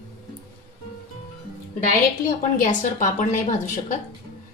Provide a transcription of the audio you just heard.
Directly आपण गॅसवर पापड नाही भाजू शकत.